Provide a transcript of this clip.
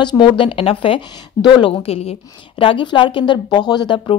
More than enough है दो लोगों के लिए। रागी फ्लावर के अंदर बहुत ज़्यादा।